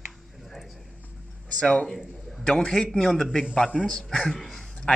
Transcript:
So don't hate me on the big buttons.